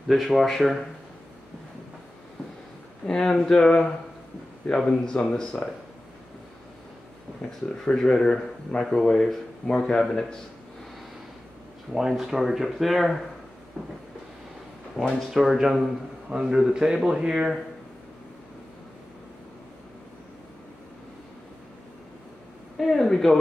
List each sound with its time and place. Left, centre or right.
0.1 s speech: centre
3.1 s a man's voice: centre
7.7 s a man's voice: centre
11.9 s speech: centre
13.8 s a sound: right
15.0 s speech: centre
15.3 s a man's voice: centre
22.8 s a sound: centre